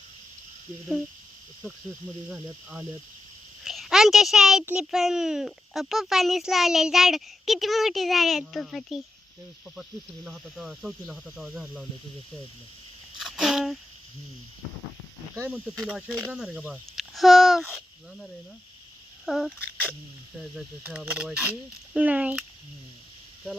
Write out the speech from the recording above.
एकदम सक्सेस मध्ये झाल्यात, आल्यात. आमच्या शाळेतली पण पप्पानीच लावलेली झाड किती मोठी झाली आहेत पप्पा ती. त्यावेळेस पप्पा तिसरीला होता तेव्हा, चौथीला होता तेव्हा झाड लावलंय तुझ्या शाळेतलं. हा. मग काय म्हणतो तुला, आज शाळेत जाणार आहे का बा? हो. जाणार आहे ना? हो. शाळेत जायचं, शाळा बुडवायची? नाही. चला.